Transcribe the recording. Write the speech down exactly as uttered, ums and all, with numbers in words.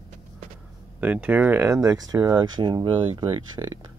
The interior and the exterior are actually in really great shape.